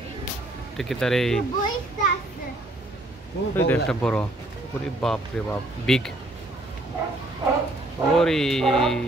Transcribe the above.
এটা কি তার এই ওই একটা বড়, ওরে বাপ রে বাপ, বিগ, ওরে।